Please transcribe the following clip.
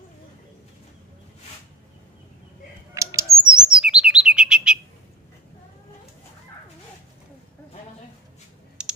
Ayo masuk.